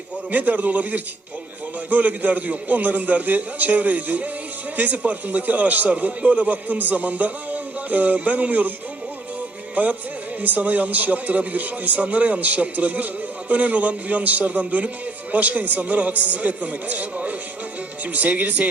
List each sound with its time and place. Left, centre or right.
0.3 s a man's voice: right
9.7 s a man's voice: right